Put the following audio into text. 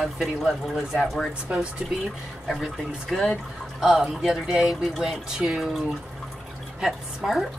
Confetti level is at where it's supposed to be. Everything's good. The other day we went to PetSmart.